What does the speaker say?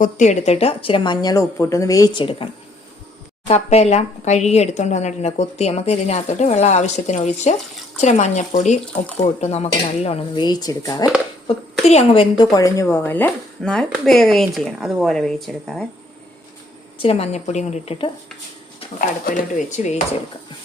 കൊത്തിയെടുത്തിട്ട് ഇച്ചിരി മഞ്ഞളും ഉപ്പിട്ടൊന്ന് വേവിച്ചെടുക്കണം. കപ്പയെല്ലാം കഴുകി എടുത്തുകൊണ്ട് വന്നിട്ടുണ്ട്. കൊത്തി നമുക്ക് ഇതിനകത്തോട്ട് വെള്ളം ആവശ്യത്തിന് ഒഴിച്ച് ഇച്ചിരി മഞ്ഞപ്പൊടി ഉപ്പും ഇട്ട് നമുക്ക് നല്ലോണം ഒന്ന് വേവിച്ചെടുക്കാവേ. ഒത്തിരി അങ്ങ് വെന്ത് കുഴഞ്ഞു പോകല്ലേ, എന്നാൽ വേകുകയും ചെയ്യണം. അതുപോലെ വേവിച്ചെടുക്കാവേ. ഇച്ചിരി മഞ്ഞപ്പൊടിയും കൂടി ഇട്ടിട്ട് നമുക്ക് അടുപ്പിലോട്ട് വെച്ച് വേവിച്ചെടുക്കാം.